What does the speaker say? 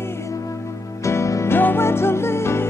Nowhere to live.